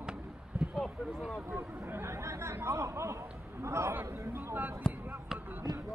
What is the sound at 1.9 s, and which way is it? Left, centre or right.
Speech, right.